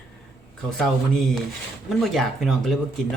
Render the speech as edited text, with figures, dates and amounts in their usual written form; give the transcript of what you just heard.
ข้าวเช้ามื้อนี้มันบ่อยากพี่น้องก็เลยบ่กินเนาะ